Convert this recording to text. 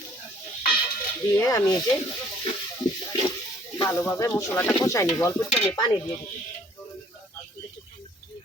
দিয়ে আমি এই যে ভালোভাবে মশলাটা কষাই নিব। অল্প একটু আমি পানি দিয়ে দিব।